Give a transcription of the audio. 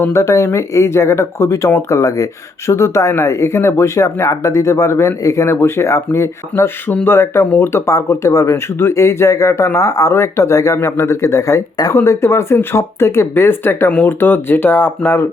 সন্ধ্যা টাইমে এই জায়গাটা খুবই চমৎকার লাগে। শুধু তাই নয়, এখানে বসে আপনি আড্ডা দিতে পারবেন, এখানে বসে আপনি আপনার সুন্দর একটা মুহূর্ত পার করতে পারবেন। শুধু এই জায়গাটা না, আরও একটা জায়গা আমি আপনাদেরকে দেখাই। এখন দেখতে পাচ্ছেন সব থেকে বেস্ট একটা মুহূর্ত, যেটা আপনার।